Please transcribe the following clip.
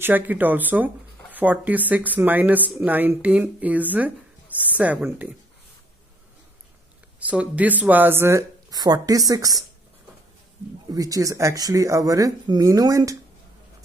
Check it also. 46 minus 19 is 17. So this was 46, which is actually our minuend.